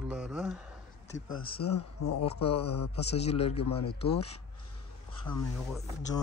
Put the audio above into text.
Tepasi, orqa passajirlarga monitor, hamma yog'i joy.